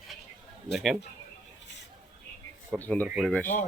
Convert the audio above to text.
দেখেন কত সুন্দর পরিবেশ।